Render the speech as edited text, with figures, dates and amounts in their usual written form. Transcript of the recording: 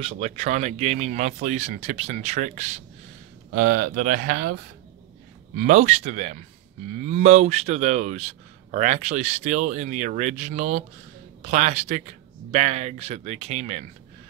Electronic gaming monthlies and tips and tricks that I have, most of those are actually still in the original plastic bags that they came in.